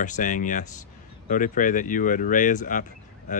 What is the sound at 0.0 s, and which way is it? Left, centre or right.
Speech, left.